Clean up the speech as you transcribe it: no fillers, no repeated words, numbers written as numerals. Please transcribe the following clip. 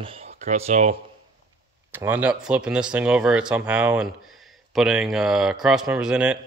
So I'll end up flipping this thing over it somehow and putting cross members in it.